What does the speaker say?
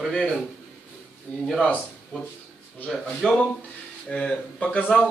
Проверен и не раз вот уже объемом. Показал.